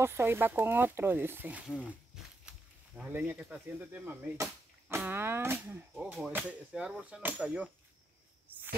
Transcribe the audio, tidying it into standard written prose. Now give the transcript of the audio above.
Iba con otro, dice. La leña que está haciendo es de mamey. Ah. Ojo, ese árbol se nos cayó. Sí.